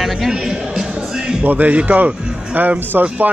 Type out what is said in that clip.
And again. Well, there you go. So.